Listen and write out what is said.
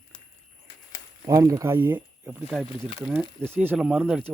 பாருங்கள் காய் எப்படி காய் பிடிச்சிருக்குன்னு. இந்த சீசனில் மருந்து அடித்து.